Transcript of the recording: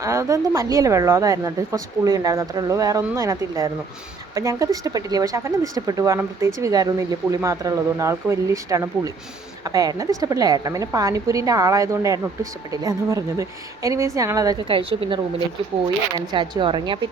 അതെന്ത് മല്ലിയില വെള്ളം അതായിരുന്നു കേട്ടോ. കുറച്ച് പുളി ഉണ്ടായിരുന്നു, അത്രേ ഉള്ളൂ, വേറെ ഒന്നും അതിനകത്തില്ലായിരുന്നു. അപ്പം ഞങ്ങൾക്കത് ഇഷ്ടപ്പെട്ടില്ല. പക്ഷെ അവനത് ഇഷ്ടപ്പെട്ടു. കാരണം പ്രത്യേകിച്ച് വികാരമൊന്നുമില്ല, പുളി മാത്രമേ ഉള്ളതുകൊണ്ട് ആൾക്ക് വലിയ ഇഷ്ടമാണ് പുളി. അപ്പോൾ ഏട്ടനത് ഇഷ്ടപ്പെട്ടില്ല. ഏട്ടൻ പിന്നെ പാനിപ്പൂരിന്റെ ആളായതുകൊണ്ട് ഏട്ടൻ ഒട്ടും ഇഷ്ടപ്പെട്ടില്ല എന്ന് പറഞ്ഞത്. എനിവേസ് ഞങ്ങളതൊക്കെ കഴിച്ചു. പിന്നെ റൂമിലേക്ക് പോയി. അങ്ങനെ ചാച്ചി ഉറങ്ങി. അപ്പോൾ.